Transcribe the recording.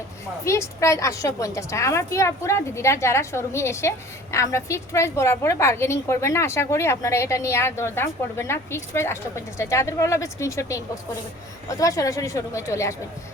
Fixed price 850 টাকা। আমার প্রিয় আপুরা, দিদিরা, যারা শোরুমে এসে আমরা ফিক্সড প্রাইস বলার পরে বার্গেনিং করবেন না, আশা করি আপনারা এটা নিয়ে আর দরদাম করবেন না। ফিক্সড প্রাইস 850 টাকা। যাদের ভালো লাগবে স্ক্রিনশট নিয়ে ইনবক্স করবেন অথবা সরাসরি শোরুমে চলে আসবেন।